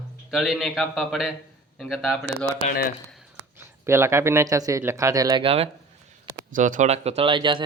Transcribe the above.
તળીને કાપવા પડે, એમ કરતાં આપણે જો અટાણે પહેલાં કાપી નાખ્યા છે એટલે ખાધે લાગ આવે. જો થોડાક તો તળાઈ ગયા છે.